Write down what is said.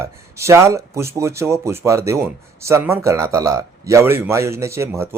शाल, पुष्पगुच्छ व पुष्पहार देऊन सन्मान करण्यात आला. यावेळी विमा योजनेचे महत्त्व.